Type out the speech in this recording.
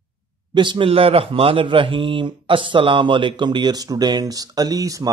बिस्मिल्लाहिर्रहमानिर्रहीम। अस्सलाम वालेकुम डियर स्टूडेंट्स, अली।